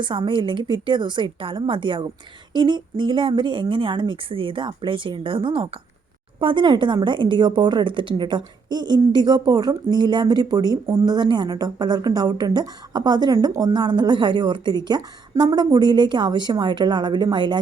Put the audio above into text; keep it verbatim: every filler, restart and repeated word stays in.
സമയമില്ലെങ്കിൽ പിറ്റേ ദിവസം ഇട്ടാലും മതിയാകും. ഇനി നീലാംബരി എങ്ങനെയാണ് മിക്സ് ചെയ്ത് അപ്ലൈ ചെയ്യേണ്ടതെന്ന് നോക്കാം. അപ്പോൾ അതിനായിട്ട് നമ്മുടെ ഇൻഡിഗോ പൗഡർ എടുത്തിട്ടുണ്ട് കേട്ടോ. ഈ ഇൻഡിഗോ പൗഡറും നീലാംബരി പൊടിയും ഒന്ന് തന്നെയാണ് കേട്ടോ. പലർക്കും ഡൗട്ടുണ്ട്. അപ്പോൾ അത് രണ്ടും ഒന്നാണെന്നുള്ള കാര്യം ഓർത്തിരിക്കുക. നമ്മുടെ മുടിയിലേക്ക് ആവശ്യമായിട്ടുള്ള അളവിൽ മൈലാഞ്ചി.